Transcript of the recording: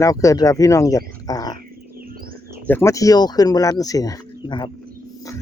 เราเกิดว่าพี่น้องอยากมาเที่ยวเขื่อนอุบลรัตน์จั่งซี้นะครับ